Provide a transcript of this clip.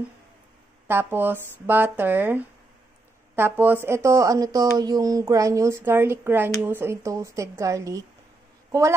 Tapos, butter. Tapos, ito, ano to, yung granules, garlic granules o yung toasted garlic. Kung wala